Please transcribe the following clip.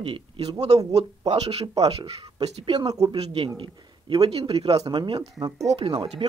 Из года в год пашешь и пашешь, постепенно копишь деньги. И в один прекрасный момент накопленного тебе.